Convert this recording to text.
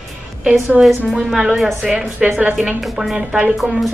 Eso es muy malo de hacer, ustedes se las tienen que poner tal y como se